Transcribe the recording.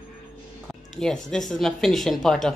Yes, this is my finishing part of